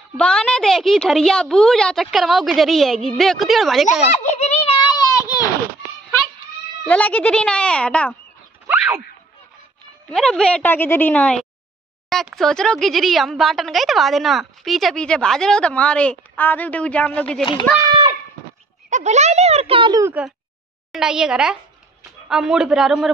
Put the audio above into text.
बाने देखी थरिया बूझ आ चक्कर में गिजरी हैगी। देखती और भाजे लला गिजरी ना आएगी। लला गिजरी ना है, हटा। मेरा बेटा गिजरी ना है। सोच रहो गिजरी हम बाटन गई तो बाद ना पीछे पीछे भाज रहो तो मारे। आज तो जान लो गिजरी है। तो बुला ले और कालू का। आइए घर है। अब मूड फिरा रो मेरे।